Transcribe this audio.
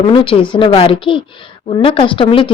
చేసిన వారికి ఉన్న కష్టములు.